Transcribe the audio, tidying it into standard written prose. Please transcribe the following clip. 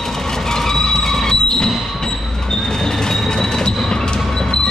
(no speech)